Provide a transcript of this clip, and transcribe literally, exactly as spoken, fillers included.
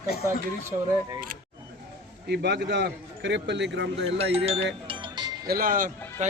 ಅಂತ ಗಿರೀಶ್ ಅವರೇ, ಈ ಭಾಗದ ಕರೇಪಲ್ಲಿ ಗ್ರಾಮದ ಎಲ್ಲ ಹಿರಿಯರೇ, ಎಲ್ಲ ತಾಯಿ.